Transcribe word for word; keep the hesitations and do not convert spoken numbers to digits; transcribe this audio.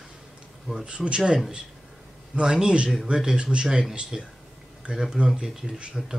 Вот, случайность. Но они же в этой случайности, когда пленки эти или что-то там.